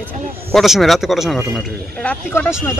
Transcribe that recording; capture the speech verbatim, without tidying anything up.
কটার সময়, রাতে কটার সময় ঘটনাটা হয়েছে? রাত্রি কটার সময়?